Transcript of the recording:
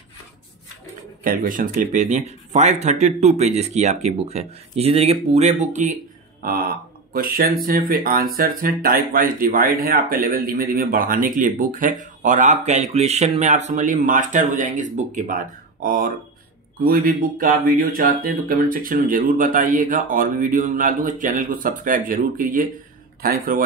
Calculations के लिए page दिए, 532 पेजेस की आपकी बुक है। इसी तरीके पूरे बुक की क्वेश्चंस हैं, फिर आंसर्स हैं, type wise divide है, आपका लेवल धीमे धीमे बढ़ाने के लिए बुक है और आप कैलकुलेशन में आप समझ लीजिए मास्टर हो जाएंगे इस बुक के बाद। और कोई भी बुक का आप वीडियो चाहते हैं तो कमेंट सेक्शन में जरूर बताइएगा और भी वीडियो में बना दूंगा। चैनल को सब्सक्राइब जरूर कीजिए। Thanks for watching.